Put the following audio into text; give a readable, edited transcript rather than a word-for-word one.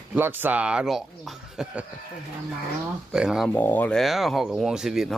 รักษาเนาะ ไปหาหมอ ไปหาหมอแล้ว เฮาก็ห่วงชีวิตเฮา